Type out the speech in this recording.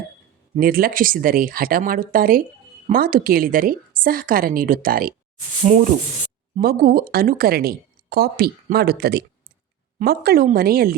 ನಿರ್ಲಕ್ಷಿಸಿದರೆ ಹಠ ಮಾಡುತ್ತಾರೆ, ಮಾತು ಕೇಳಿದರೆ ಸಹಕಾರ ನೀಡುತ್ತಾರೆ. 3. ಮಗು ಅನುಕರಣೆ, ಕಾಪಿ ಮಾಡುತ್ತದೆ. ಮಕ್ಕಳು ಮನೆಯಲ್ಲಿ.